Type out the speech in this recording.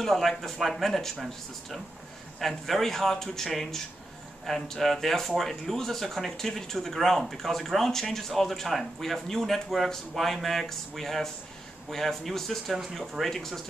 Like the flight management system, and very hard to change, and therefore it loses the connectivity to the ground, because the ground changes all the time. We have new networks, WiMAX, we have new systems, new operating systems.